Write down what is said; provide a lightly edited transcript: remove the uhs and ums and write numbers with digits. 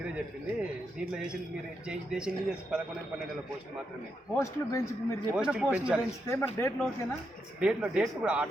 మీరే చెప్పింది దీంట్లో చేసింది, మీరు చేసింది 11, 12 పోస్టులు మాత్రమే. పోస్టులు పెంచి, మీరు చెప్పిన పోస్టులు పోస్టులు పెంచాలి. పెంచితే మరి డేట్లు ఓకేనా? డేట్లు కూడా.